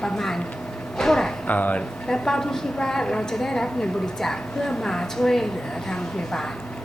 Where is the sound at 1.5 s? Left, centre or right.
Left.